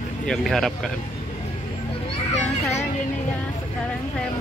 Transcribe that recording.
Yang diharapkan? Yang saya gini ya, sekarang saya.